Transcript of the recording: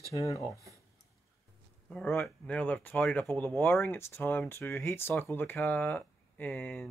Turn off. Alright, now that I've tidied up all the wiring, it's time to heat cycle the car and